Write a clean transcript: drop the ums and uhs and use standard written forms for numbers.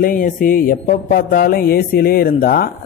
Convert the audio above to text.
AC, எப்போ பார்த்தாலும் ஏசிலே இருந்தால்.